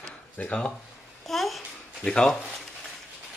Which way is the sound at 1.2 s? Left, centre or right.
Centre.